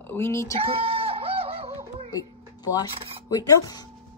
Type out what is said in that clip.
We need to put... Wait, flash. Wait, nope.